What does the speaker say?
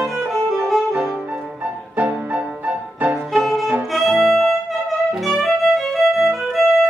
(no speech)